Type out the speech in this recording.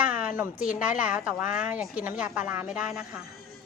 ขนมจีนได้แล้วแต่ว่ายังกินน้ำยาปลาร้าไม่ได้นะคะ